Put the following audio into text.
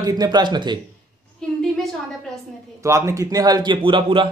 कितने प्रश्न थे? हिंदी में 14 प्रश्न थे। तो आपने कितने हल किए पूरा पूरा?